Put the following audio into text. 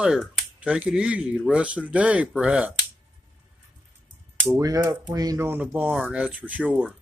Take it easy the rest of the day, perhaps. But we have cleaned on the barn, that's for sure.